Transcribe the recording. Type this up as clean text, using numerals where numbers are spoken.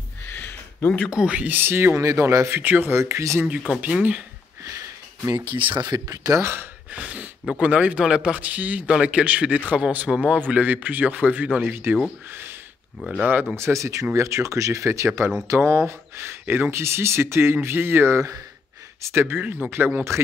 Donc du coup, ici, on est dans la future cuisine du camping, mais qui sera faite plus tard. Donc on arrive dans la partie dans laquelle je fais des travaux en ce moment. Vous l'avez plusieurs fois vu dans les vidéos. Voilà, donc ça c'est une ouverture que j'ai faite il n'y a pas longtemps. Et donc ici c'était une vieille stabule, donc là où on